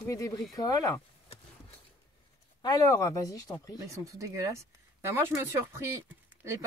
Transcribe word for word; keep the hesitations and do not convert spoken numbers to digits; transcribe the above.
Trouvé des bricoles. Alors, vas-y, je t'en prie. Ils sont tout dégueulasses. Bah, moi, je me suis repris les